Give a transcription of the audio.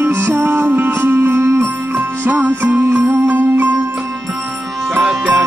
Shanti, Shanti Om. Satya.